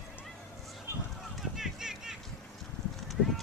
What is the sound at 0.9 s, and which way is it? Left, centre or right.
Fowl, right.